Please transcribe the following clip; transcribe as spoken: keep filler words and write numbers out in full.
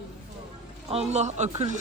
Allah akır.